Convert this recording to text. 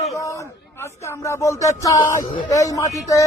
আজকে আমরা বলতে চাই, এই মাটিতে।